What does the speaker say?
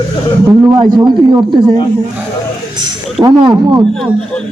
ফজলু ভাই, ছবি কি উঠতেছে? ওমর।